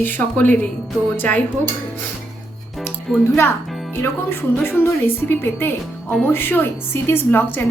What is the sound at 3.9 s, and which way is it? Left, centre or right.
A woman's voice, left.